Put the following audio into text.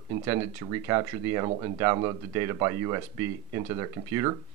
Intended to recapture the animal and download the data by USB into their computer.